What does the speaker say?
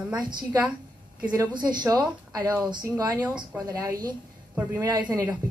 Más chica, que se lo puse yo a los 5 años cuando la vi por primera vez en el hospital.